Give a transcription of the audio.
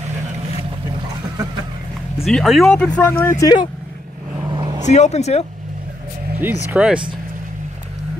Are you open front and rear too? Is he open too? Jesus Christ.